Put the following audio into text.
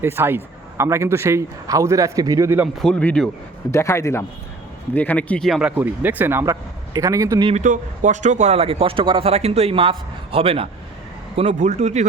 এই সাইজ। আমরা কিন্তু সেই হাউজের আজকে ভিডিও দিলাম, ফুল ভিডিও দেখাই দিলাম যে এখানে কি কি আমরা করি। দেখছেন, আমরা এখানে কিন্তু নিয়মিত কষ্টও করা লাগে, কষ্ট করা ছাড়া কিন্তু এই মাছ হবে না। কোনো ভুল ত্রুটি।